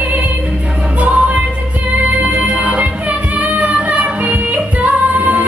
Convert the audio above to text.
More to do than can ever be done.